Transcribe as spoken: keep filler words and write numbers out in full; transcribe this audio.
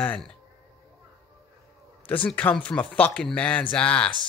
Doesn't come from a fucking man's ass.